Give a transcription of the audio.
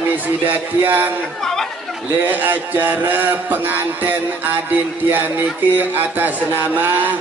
Sida tiang leq acara penganten adin tiang niki atas nama.